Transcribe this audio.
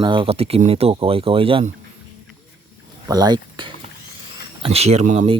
Nakakatikim nito, kaway-kaway dyan. Pa-like and share mga amigo.